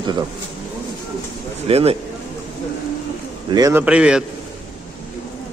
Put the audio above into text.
Ты там? С Леной? Лена, привет.